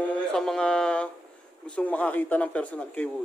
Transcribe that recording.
Sa mga gustong makakita ng personal kay Woody.